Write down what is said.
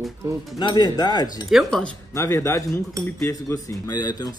Na verdade... Eu gosto. Na verdade, nunca comi pêssego assim. Mas eu tenho